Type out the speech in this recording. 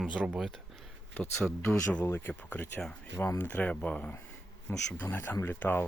Зробити, то це дуже велике покриття. І вам не треба, ну, щоб вони там літали.